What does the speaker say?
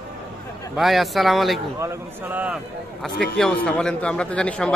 ভাই আসসালামু আলাইকুম। ওয়ালাইকুম সালাম। আজকে কি অবস্থা বলেন তো? আমরা তো জানি সোমবার।